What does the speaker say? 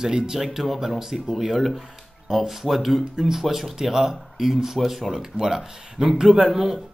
Allez directement balancer Auréole en x2, une fois sur Terra et une fois sur Locke. Voilà. Donc globalement,